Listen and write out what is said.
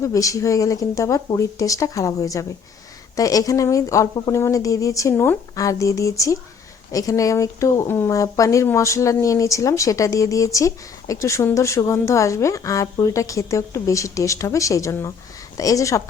বেশি হয়ে গেলে কিন্তু আবার পুরীর টেস্টটা খারাপ হয়ে যাবে। তাই এখানে আমি অল্প পরিমাণে দিয়ে দিয়েছি নুন, আর দিয়ে দিয়েছি এখানে আমি একটু পনির মশলা নিয়ে নিয়েছিলাম, সেটা দিয়ে দিয়েছি। একটু সুন্দর সুগন্ধ আসবে আর পুরিটা খেতেও একটু বেশি টেস্ট হবে সেই জন্য। তা এই যে সব।